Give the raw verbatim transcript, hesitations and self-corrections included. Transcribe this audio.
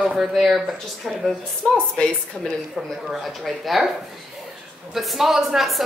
Over there, but just kind of a small space coming in from the garage right there. But small is not so